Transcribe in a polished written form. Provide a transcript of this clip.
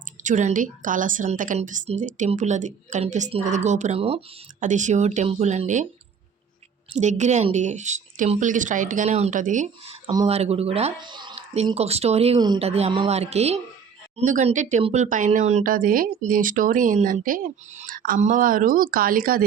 చూడండి, కాళహస్తి అంతా కనిపిస్తుంది. టెంపుల్ అది కనిపిస్తుంది కదా గోపురము, అది శివుడు టెంపుల్ అండి. దగ్గరే అండి, టెంపుల్కి స్ట్రైట్గానే ఉంటుంది అమ్మవారి గుడి కూడా. దీనికి ఒక స్టోరీ కూడా ఉంటుంది అమ్మవారికి. ఎందుకంటే టెంపుల్ పైన ఉంటుంది. దీని స్టోరీ ఏంటంటే అమ్మవారు కాళికాదేవి.